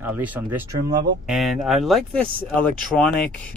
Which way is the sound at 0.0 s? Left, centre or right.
Centre.